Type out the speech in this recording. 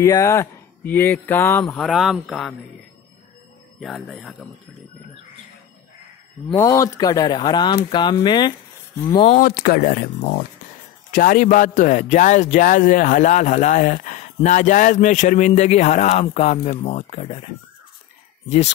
या ये काम हराम काम है ये। या अल्लाह यहाँ का मतलब मौत का डर है, हराम काम में मौत का डर है, मौत। चारी बात तो है, जायज़ जायज़ है, हलाल हलाल है, नाजायज़ में शर्मिंदगी, हराम काम में मौत का डर है। जिस।